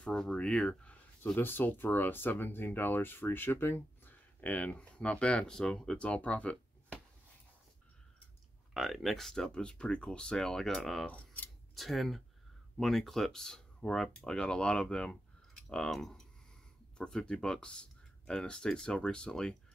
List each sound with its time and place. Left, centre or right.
0.0 s speech: centre
1.3 s speech: left; by 5.9 s centre
5.9 s speech: left
8.7 s speech: centre
9.5 s speech: left